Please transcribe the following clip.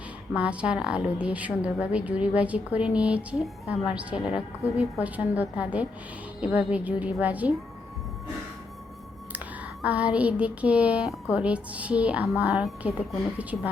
মাছ আর আলু দিয়ে সুন্দরভাবে জুড়িবাজি করে নিয়েছি। আমার ছেলেরা খুবই পছন্দ তাদের এভাবে জুড়িবাজি। আর এদিকে করেছি আমার খেতে কোনো কিছু।